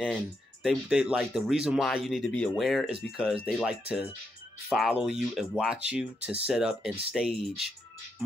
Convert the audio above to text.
And they like, the reason why you need to be aware is because they like to follow you and watch you to set up and stage.